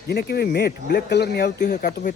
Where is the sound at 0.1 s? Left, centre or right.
Left.